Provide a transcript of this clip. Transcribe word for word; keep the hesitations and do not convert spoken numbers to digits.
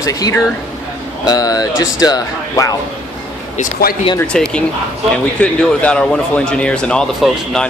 A heater, uh, just uh, wow. It's quite the undertaking, and we couldn't do it without our wonderful engineers and all the folks from nine.